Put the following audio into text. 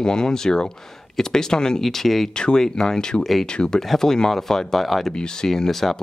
110. It's based on an ETA 2892A2, but heavily modified by IWC in this application.